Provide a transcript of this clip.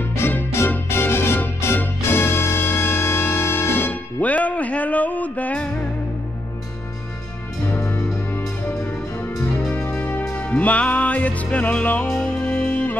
Well, hello there. My, it's been a long,